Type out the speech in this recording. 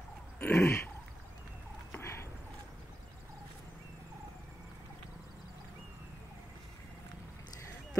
तो।